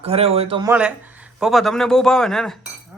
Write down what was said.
ઘરે હોય તો મળે. પપ્પા, તમને બહુ ભાવે ને?